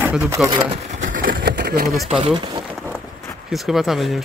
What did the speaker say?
Według Google do wodospadu. Więc chyba tam będziemy.